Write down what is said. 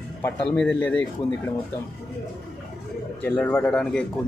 పట్టాల మీద వెళ్ళేదే ఎక్కువ ఉంది ఇక్కడ మొత్తం. జల్లెడ పట్టడానికి ఎక్కువ.